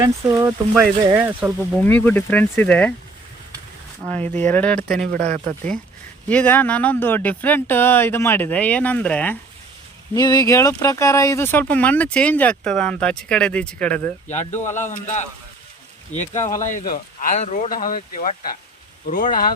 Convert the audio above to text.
Difference ತುಂಬ ಇದೆ, ಸ್ವಲ್ಪ ಭೂಮಿಗೂ ಡಿಫ್ರೆನ್ಸ್ ಇದೆ. ಇದು ಎರಡೆರಡು ತೆನೆ ಬಿಡಾಕತ್ತೈತಿ. ಈಗ ನಾನೊಂದು ಡಿಫ್ರೆಂಟ್ ಇದು ಮಾಡಿದೆ. ಏನಂದರೆ, ನೀವು ಈಗ ಹೇಳೋ ಪ್ರಕಾರ ಇದು ಸ್ವಲ್ಪ ಮಣ್ಣು ಚೇಂಜ್ ಆಗ್ತದ ಅಂತ, ಆಚೆ ಕಡೆದು ಈಚೆ ಕಡೆದು. ಎರಡು ಹೊಲ ಒಂದ ಏಕ ಹೊಲ ಇದು. ಆದ್ರ ರೋಡ್ ಹದೈತಿ ಒಟ್ಟ ರೋಡ್.